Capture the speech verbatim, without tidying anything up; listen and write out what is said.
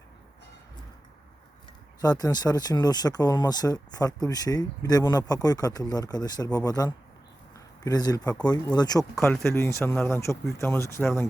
Zaten sarı Çinli Osaka olması farklı bir şey. Bir de buna Pakoy katıldı arkadaşlar babadan. Brezilya Pakoy. O da çok kaliteli insanlardan, çok büyük damızlıkçılardan.